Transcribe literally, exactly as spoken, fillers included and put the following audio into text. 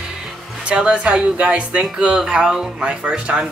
Tell us how you guys think of how my first time.